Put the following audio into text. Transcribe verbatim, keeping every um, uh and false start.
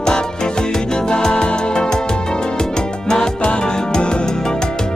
Pas pris une vague, ma parure bleue.